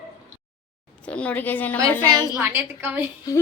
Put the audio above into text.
So ನೋಡಿ guys, ನಮ್ಮ ಅಣ್ಣ ಬಾಂಡೆ ತಿಕ್ಕಮ್ಮಿ.